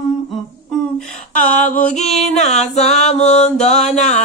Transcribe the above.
Ọ bụ gị na-azọ m ndụ na.